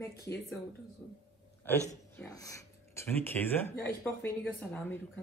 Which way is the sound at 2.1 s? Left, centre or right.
Centre.